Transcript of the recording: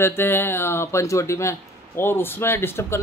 रहते हैं पंचवटी में, और उसमें डिस्टर्ब करने।